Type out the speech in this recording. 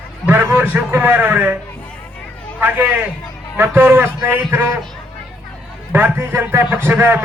ಬರಗೂರ್ ಶಿವಕುಮಾರ್ ಅವರೇ, ಹಾಗೆ ಮತ್ತೋರ್ವ ಸ್ನೇಹಿತರು, ಭಾರತೀಯ ಜನತಾ ಪಕ್ಷದ.